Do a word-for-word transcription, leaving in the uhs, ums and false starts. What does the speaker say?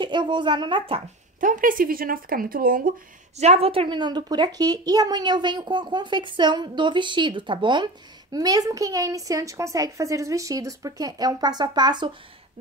Eu vou usar no Natal. Então, pra esse vídeo não ficar muito longo, já vou terminando por aqui e amanhã eu venho com a confecção do vestido, tá bom? Mesmo quem é iniciante consegue fazer os vestidos, porque é um passo a passo.